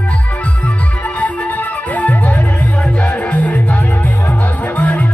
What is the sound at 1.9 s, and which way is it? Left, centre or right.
Music, left.